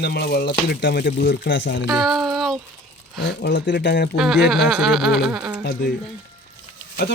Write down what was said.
നമ്മളെ വെള്ളത്തിലിട്ടാ മറ്റേ വീർക്കണ സാധനല്ലേ, വെള്ളത്തിലിട്ട് അങ്ങനെ പൊന്തി വരുന്ന ആ ചെറിയ ബോള് അത്.